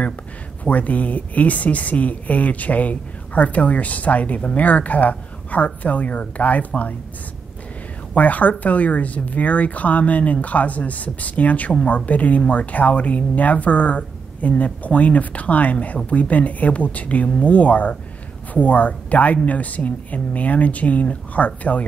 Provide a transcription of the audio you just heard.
For the ACC AHA Heart Failure Society of America Heart Failure Guidelines. While heart failure is very common and causes substantial morbidity and mortality, never in the point of time have we been able to do more for diagnosing and managing heart failure.